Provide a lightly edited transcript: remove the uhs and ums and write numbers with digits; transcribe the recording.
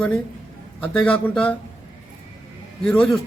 అంతేకాకుండా ఈరోజు.